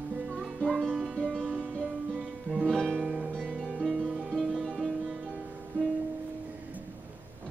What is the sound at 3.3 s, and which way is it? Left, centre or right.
Harp, centre.